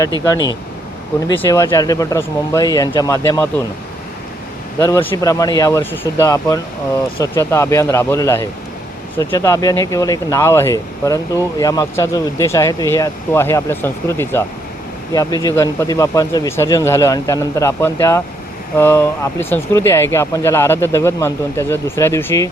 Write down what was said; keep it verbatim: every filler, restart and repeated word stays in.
या ठिकाणी कुणबी सेवा चॅरिटेबल ट्रस्ट मुंबई यांच्या माध्यमातून दरवर्षीप्रमाणे यावर्षीसुद्धा आपण अ, स्वच्छता अभियान राबवलेलं आहे. स्वच्छता अभियान हे केवळ एक नाव आहे, परंतु यामागचा जो उद्देश आहे तो हे तो आहे आपल्या संस्कृतीचा, की आपली जी गणपती बाप्पांचं विसर्जन झालं आणि त्यानंतर आपण त्या अ, आपली संस्कृती आहे की आपण ज्याला आराध्य दैवत मानतो आणि त्याचं दुसऱ्या दिवशी.